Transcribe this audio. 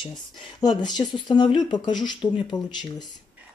Ладно, сейчас установлю и покажу, что у меня получилось.